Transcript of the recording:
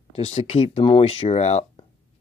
Just to keep the moisture out.